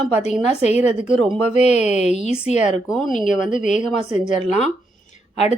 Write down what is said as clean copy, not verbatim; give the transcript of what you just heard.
பார்த்திங்கன்னா செய்கிறதுக்கு ரொம்பவே ஈஸியாக இருக்கும். நீங்கள் வந்து வேகமாக செஞ்சிடலாம். அடுத்து.